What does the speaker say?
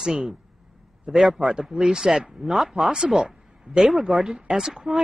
Scene. For their part, the police said not possible. They regard it as a crime.